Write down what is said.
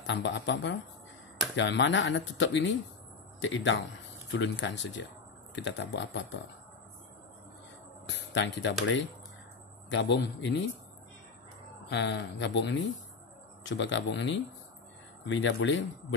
Tambah apa-apa. Yang mana anda tutup ini, take it down, turunkan saja. Kita tak buat apa-apa. Dan kita boleh gabung ini, gabung ini, cuba gabung ini. Dia boleh.